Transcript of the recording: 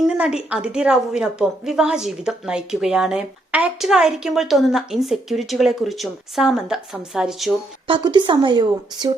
ഇന്ന് നടി അതിഥി റാവുവിനൊപ്പം വിവാഹ ജീവിതം നയിക്കുകയാണ്. ആക്ടർ ആയിരിക്കുമ്പോൾ തോന്നുന്ന ഇൻസെക്യൂരിറ്റികളെ കുറിച്ചും സാമന്ത സംസാരിച്ചു. പകുതി സമയവും സ്യൂട്ട്.